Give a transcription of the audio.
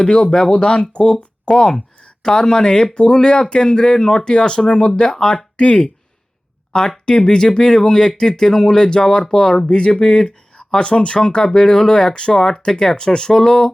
যদিও ব্যবধান খুব কম। তার মানে পুরুলিয়া কেন্দ্রের 9টি আসনের মধ্যে 8টি বিজেপির এবং একটি তৃণমূলে যাওয়ার পর বিজেপির আসন সংখ্যা বেড়ে হলো 108 থেকে 116।